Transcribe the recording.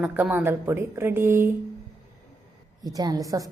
ഉണക്കമാന്തൽപ്പൊടി ready. ഈ channel.